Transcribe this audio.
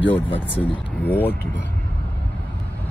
Делать вакцину. Вот туда.